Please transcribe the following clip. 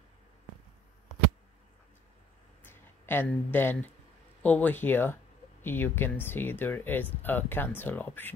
And then over here you can see there is a cancel option.